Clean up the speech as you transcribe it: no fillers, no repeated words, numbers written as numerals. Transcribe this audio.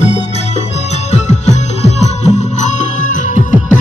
(no speech)